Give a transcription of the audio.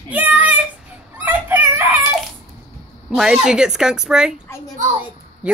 Yes! Licorice! Why did you get skunk spray? I never.